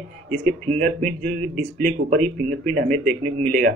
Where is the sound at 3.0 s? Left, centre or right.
Centre.